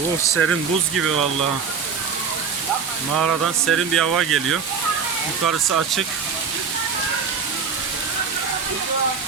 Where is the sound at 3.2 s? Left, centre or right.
Right.